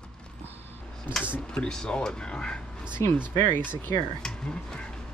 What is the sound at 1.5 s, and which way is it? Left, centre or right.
Speech, centre.